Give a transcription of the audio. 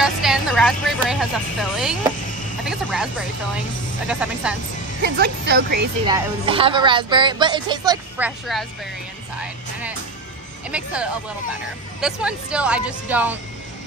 Just in, the raspberry beret has a filling. I think it's a raspberry filling. I guess that makes sense. It's like so crazy that it would have a raspberry, but it tastes like fresh raspberry inside, and it makes it a little better. This one still, I just don't.